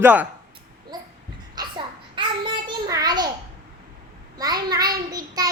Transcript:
જા. આમાંથી મારે મારે મારે. પિતા.